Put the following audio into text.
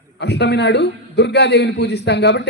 అష్టమి నాడు దుర్గాదేవిని పూజిస్తాం కాబట్టి.